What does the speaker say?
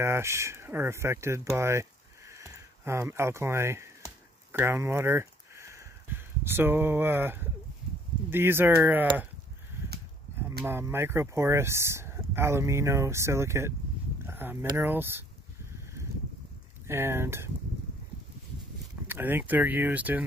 Ash are affected by alkali groundwater. So these are microporous aluminosilicate minerals, and I think they're used in